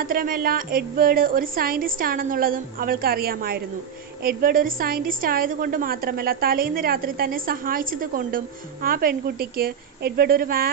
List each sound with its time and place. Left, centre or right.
0.0 s a woman's voice: right